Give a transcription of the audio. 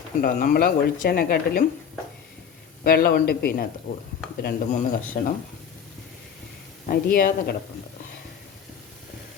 ഉണ്ടോ, നമ്മൾ ഒഴിച്ചതിനെക്കാട്ടിലും വെള്ളമുണ്ട് ഇപ്പം ഇതിനകത്ത്. 2-3 കഷണം അരിയാതെ കിടപ്പുണ്ട്.